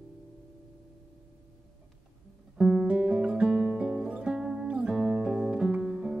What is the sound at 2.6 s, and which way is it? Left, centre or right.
Music, centre.